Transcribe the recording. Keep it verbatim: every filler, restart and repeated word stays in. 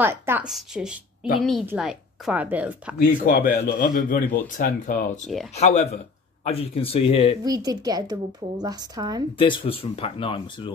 Like, that's just, you That- need like quite a bit of packs. You need quite a bit of luck. We've only bought ten cards. Yeah. However, as you can see here, We did get a double pull last time. This was from pack nine, which is